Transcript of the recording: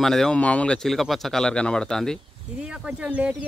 మనదేమో మామూలుగా చిలక పచ్చ కలర్ కనబడుతుంది. ఇది కొంచెం లేట్గా.